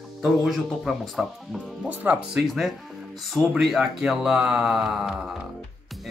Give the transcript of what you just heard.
Então hoje eu tô para mostrar para vocês, né, sobre aquela